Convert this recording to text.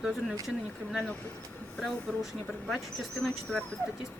Підозрюваний у вчиненні кримінального правопорушення, передбачено частиною 4 статті.